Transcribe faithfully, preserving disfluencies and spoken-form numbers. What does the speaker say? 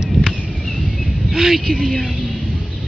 Ai, que día.